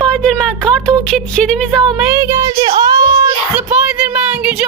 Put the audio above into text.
Spider-Man Cartoon Cat kedimizi almaya geldi. Aa, Spider-Man gücü.